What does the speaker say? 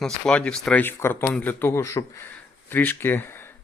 На складі в стрейч в картон для того, щоб трішки.